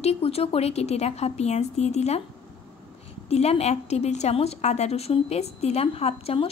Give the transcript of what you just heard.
কুচো করে কেটে রাখা পেঁয়াজ দিয়ে দিলাম। দিলাম 1 টেবিল চামচ আদা রসুন পেস্ট, দিলাম হাফ চামচ।